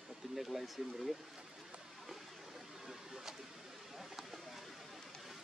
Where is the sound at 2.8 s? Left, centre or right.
Centre.